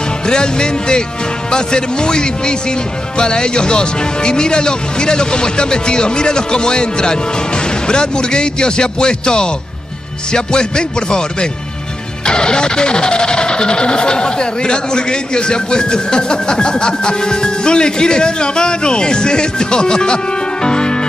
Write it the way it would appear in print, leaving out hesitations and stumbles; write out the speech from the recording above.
Realmente va a ser muy difícil para ellos dos. Y míralo, míralo cómo están vestidos, míralos cómo entran. Brad Murgueitio se ha puesto... Ven, por favor, ven. Brad, ven. Brad Murgueitio se ha puesto... No le quiere dar la mano. ¿Qué es esto?